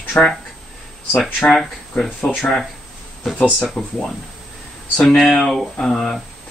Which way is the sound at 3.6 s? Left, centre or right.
Centre.